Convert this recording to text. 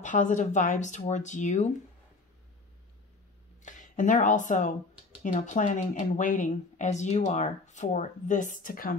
Positive vibes towards you. And they're also, you know, planning and waiting as you are for this to come.